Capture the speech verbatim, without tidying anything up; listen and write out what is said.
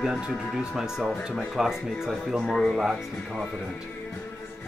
Begun to introduce myself to my classmates, I feel more relaxed and confident.